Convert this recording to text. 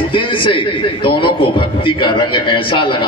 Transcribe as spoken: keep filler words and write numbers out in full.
दिन से दोनों को भक्ति का रंग ऐसा लगा।